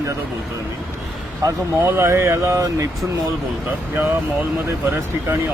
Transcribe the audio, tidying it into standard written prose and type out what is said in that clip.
जाधव बोलतोय मी. हा जो मॉल आहे याला नेपच्यून मॉल बोलतात. या मॉलमध्ये बऱ्याच ठिकाणी.